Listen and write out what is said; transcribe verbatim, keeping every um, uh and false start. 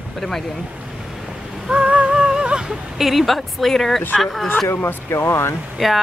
What am I doing? Ah, eighty bucks later. The show, the show must go on. Yeah.